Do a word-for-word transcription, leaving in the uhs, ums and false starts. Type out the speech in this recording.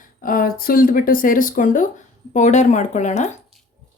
ಸುಲಿದ್ಬಿಟ್ಟು ಸೇರಿಸ್ಕೊಂಡು ಪೌಡರ್ ಮಾಡ್ಕೊಳ್ಳೋಣ.